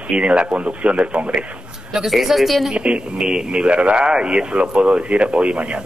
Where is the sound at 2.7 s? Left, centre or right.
Right.